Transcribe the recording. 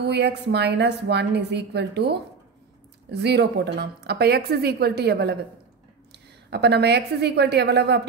2x minus 1 is equal to 0 போடலாம். அப்போ x is equal to எவ்வளவு? அப்போ நம்ம x is equal to எவ்வளவு?